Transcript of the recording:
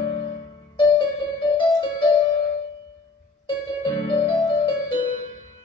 (no speech)